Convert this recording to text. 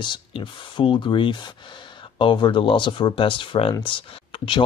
Is in full grief over the loss of her best friend.